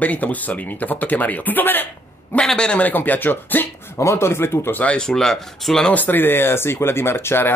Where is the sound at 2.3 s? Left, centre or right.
Centre.